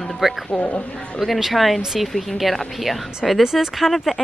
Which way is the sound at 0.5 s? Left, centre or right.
Left.